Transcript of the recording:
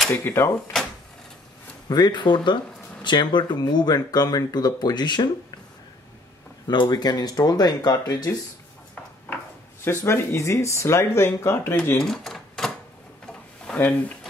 Take it out. Wait for the chamber to move and come into the position. Now we can install the ink cartridges. So it's very easy. Slide the ink cartridge in and